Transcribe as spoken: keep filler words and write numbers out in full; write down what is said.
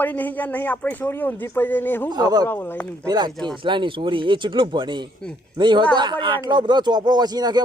પડી નહીં ગયા નહીં, આપણે છોડીઓ ઊંધી પડી નહીં, હું હવે છોકરાઓ લઈને ઊંધા પેલા પડી જવાના. કેસલાની સોરી એ કેટલું ભણે નહીં હોય તો આટલો બધો ચોપડો વસી નાખ્યો.